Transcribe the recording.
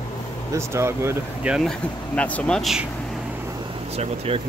This dogwood, again, not so much. Several tiara.